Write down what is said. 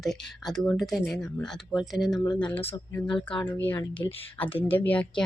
അതുകൊണ്ട് തന്നെ നമ്മൾ അതുപോലെ തന്നെ നമ്മൾ നല്ല സ്വപ്നങ്ങൾ കാണുകയാണെങ്കിൽ അതിന്റെ വ്യാഖ്യാനം.